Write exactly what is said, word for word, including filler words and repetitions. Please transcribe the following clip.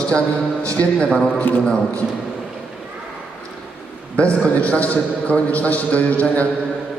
Świetne warunki do nauki. Bez konieczności, konieczności dojeżdżania.